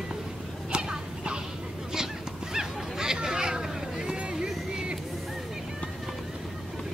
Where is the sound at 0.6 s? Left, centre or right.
Right.